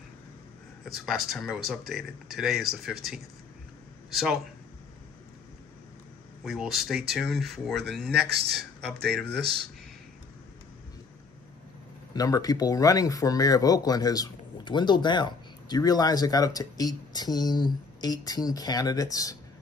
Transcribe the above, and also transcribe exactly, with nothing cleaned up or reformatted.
That's the last time it was updated. Today is the fifteenth. So we will stay tuned for the next update of this. Number of people running for mayor of Oakland has dwindled down. Do you realize it got up to eighteen, eighteen candidates?